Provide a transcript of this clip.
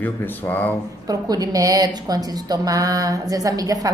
Viu, pessoal? Procure médico antes de tomar. Às vezes a amiga fala,